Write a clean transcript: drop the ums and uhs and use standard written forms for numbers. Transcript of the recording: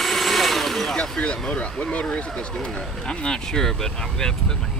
You gotta figure that motor out. What motor is it that's doing that? I'm not sure, but I'm gonna have to put my